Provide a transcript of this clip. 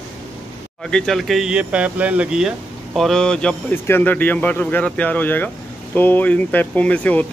आगे चल के ये पाइपलाइन लगी है और जब इसके अंदर डीएम वाटर वगैरह तैयार हो जाएगा तो इन पाइपों में से होते।